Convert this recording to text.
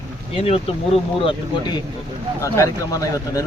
ಏನಿವತ್ತು 3 3 10 ಕೋಟಿ ಕಾರ್ಯಕ್ರಮನ ಇವತ್ತು.